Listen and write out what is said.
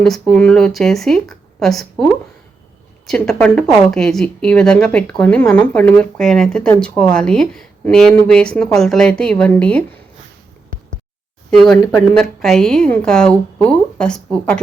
2 స్పూన్లు వచ్చేసి పసుపు, చింతపండు పావు కేజీ. ఈ విధంగా పెట్టుకొని మనం పండుమిరపకాయనైతే దంచుకోవాలి. నేను వేసిన కొలతలు అయితే ఇవ్వండి. ఇదిగోండి పండుమిరపకాయ, ఇంకా ఉప్పు, పసుపు అట్లా.